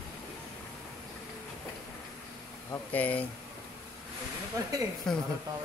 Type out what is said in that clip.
Okay. Pwede na pala eh.